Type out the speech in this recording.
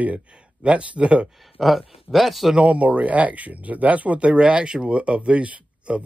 That's the normal reactions. That's what the reaction of these.